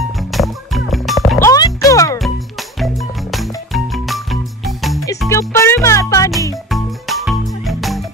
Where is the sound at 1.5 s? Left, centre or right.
Centre.